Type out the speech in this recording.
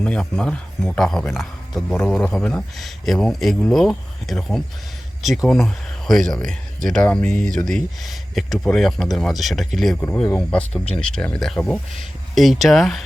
আপনার মোটা হবে না, অর্থাৎ বড় বড় হবে না এবং এগুলো এরকম চিকন হয়ে যাবে, যেটা আমি যদি একটু পরে আপনাদের মাঝে সেটা ক্লিয়ার করব এবং বাস্তব জিনিসটাই আমি দেখাবো। এইটা।